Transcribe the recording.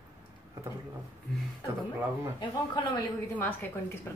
Θα τα προλάβουμε. Θα τα προλάβουμε. Εγώ αγχώνομαι λίγο για τη μάσκα εικονικής.